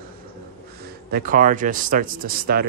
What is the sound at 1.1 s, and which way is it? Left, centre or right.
Speech, right.